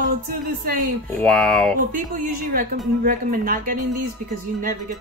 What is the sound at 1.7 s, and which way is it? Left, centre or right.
Speech, right.